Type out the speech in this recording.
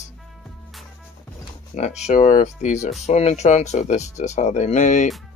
Not sure if these are swimming trunks or this is just how they made.